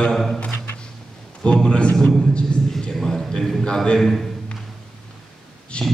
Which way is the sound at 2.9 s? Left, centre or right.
Centre.